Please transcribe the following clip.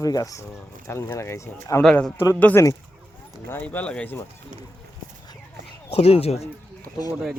গাছ। কাল নিয়ে লাগাইছি। আমরা গাছ তোর দোষে নি? না, এবার লাগাইছি মাত্র। কতদিন ছিল? কত বড়।